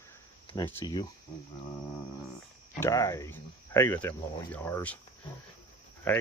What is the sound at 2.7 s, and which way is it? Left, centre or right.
Speech, centre.